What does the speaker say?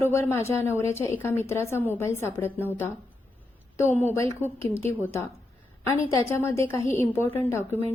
बरोबर माझ्या नवऱ्याच्या एका मित्राचा मोबाईल सापडत नव्हता. तो मोबाईल खूप किमती होता आणि त्याच्यामध्ये काही इम्पॉर्टंट डॉक्युमेंट.